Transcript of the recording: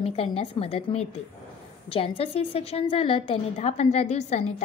करण्यास मदत मिळते. ज्यांचं C-सेक्शन झालं त्यांनी 10-15 दिवसांनी.